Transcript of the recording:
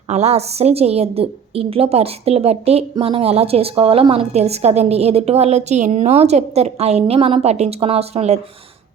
అలా అస్సలు చేయొద్దు. ఇంట్లో పరిస్థితులు బట్టి మనం ఎలా చేసుకోవాలో మనకు తెలుసు కదండి. ఎదుటి వాళ్ళు వచ్చి ఎన్నో చెప్తారు, అవన్నీ మనం పట్టించుకోని అవసరం లేదు.